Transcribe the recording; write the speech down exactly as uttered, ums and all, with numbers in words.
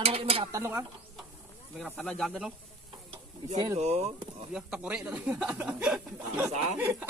Ano kayo magkaraptan long ah? Magkaraptan na jaga no. Isel. Oh, ya takure na. Isa.